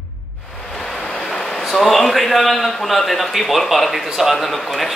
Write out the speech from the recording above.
So, ang kailangan lang po natin ng cable para dito sa analog connection.